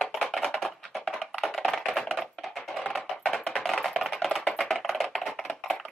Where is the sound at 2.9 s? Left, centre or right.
Centre.